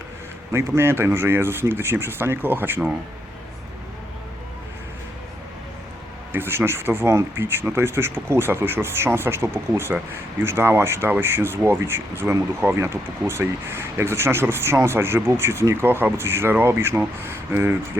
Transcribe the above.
No i pamiętaj, no, że Jezus nigdy cię nie przestanie kochać, no. Jak zaczynasz w to wątpić, no to jest to już pokusa, to już roztrząsasz tą pokusę. Już dałeś się złowić złemu duchowi na tą pokusę i jak zaczynasz roztrząsać, że Bóg cię nie kocha albo coś źle robisz, no.